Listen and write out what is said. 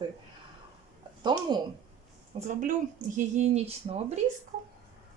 Тому зроблю гігієнічну обрізку.